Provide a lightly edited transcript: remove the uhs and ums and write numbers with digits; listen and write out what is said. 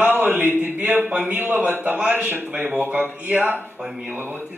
Мало ли тебе помиловать товарища твоего, как я помиловал тебя?